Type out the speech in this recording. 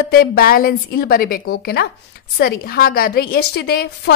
ಮತ್ತೆ ಬ್ಯಾಲೆನ್ಸ್ ಇಲ್ಲಿ ಬರಿಬೇಕು, ಓಕೆನಾ? ಸರಿ, ಹಾಗಾದ್ರೆ ಎಷ್ಟಿದೆ?